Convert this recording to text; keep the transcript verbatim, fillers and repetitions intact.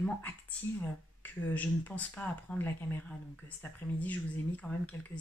Tellement active que je ne pense pas à prendre la caméra. Donc cet après-midi, je vous ai mis quand même quelques